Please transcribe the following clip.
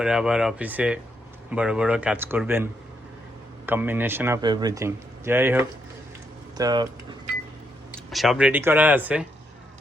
আবার অফিসে বড় বড় কাজ করবেন, combination of everything. যাই হোক, তো সব রেডি করা আছে।